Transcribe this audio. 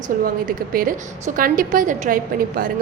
சொல்லுவாங்க இதுக்கு பேர். ஸோ கண்டிப்பாக இதை ட்ரை பண்ணி பாருங்கள்.